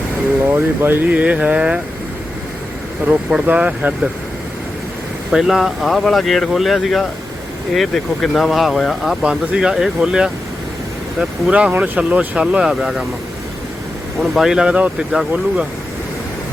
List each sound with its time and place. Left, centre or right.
0.4 s mantra: right
1.1 s mantra: centre
3.1 s speech: centre
3.4 s mantra: centre
5.3 s speech: centre
14.2 s speech: centre